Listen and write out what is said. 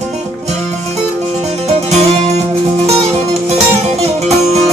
(no speech)